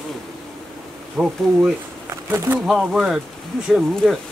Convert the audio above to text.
So po we. Ke du pha we, du she mde.